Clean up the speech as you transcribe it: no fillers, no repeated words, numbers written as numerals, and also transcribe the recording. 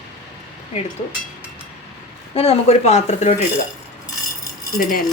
എടുത്തു. എന്നിട്ട് നമുക്കൊരു പാത്രത്തിലോട്ട് ഇടുക ഇതിനെല്ലാം.